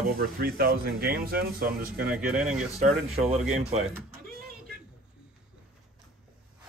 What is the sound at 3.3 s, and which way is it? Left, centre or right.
Speech, right.